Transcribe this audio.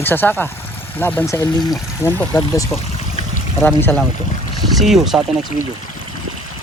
Magsasaka laban sa El Nino. Yan po, God bless po. Maraming salamat po. See you sa ating next video.